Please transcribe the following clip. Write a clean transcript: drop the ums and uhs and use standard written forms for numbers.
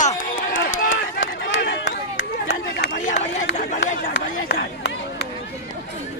चल बेटा, बढ़िया बढ़िया स्टार्ट, बढ़िया स्टार्ट, बढ़िया स्टार्ट।